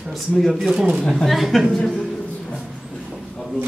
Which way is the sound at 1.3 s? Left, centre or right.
Centre.